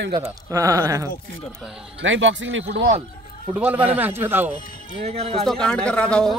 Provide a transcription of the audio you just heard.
का था। बॉक्सिंग करता है। नहीं बॉक्सिंग नहीं, फुटबॉल, फुटबॉल वाले मैच में था वो, कुछ तो कांड कर रहा था वो।